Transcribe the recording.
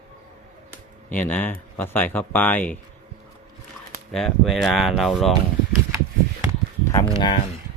เนี่ยนะพอใส่เข้าไป และเวลาเราลอง ทำงาน